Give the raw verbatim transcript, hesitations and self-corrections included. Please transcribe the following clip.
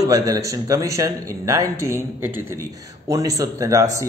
By the Election Commission in nineteen eighty-three. उन्नीस सौ तिरासी।